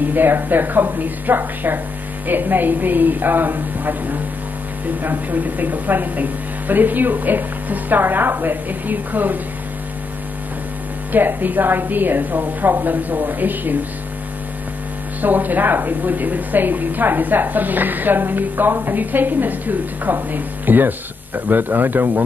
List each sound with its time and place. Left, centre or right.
0.1 s a woman's voice: right
11.1 s a woman's voice: right
15.2 s a woman's voice: right